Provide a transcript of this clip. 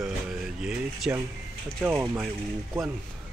椰浆，他叫我买5罐。